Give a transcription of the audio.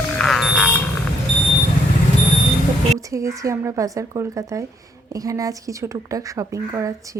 তো পৌঁছে গেছি আমরা বাজার কলকাতায়। এখানে আজ কিছু টুকটাক শপিং করার ছিল।